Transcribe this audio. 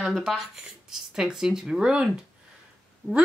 And the back, just things seem to be ruined.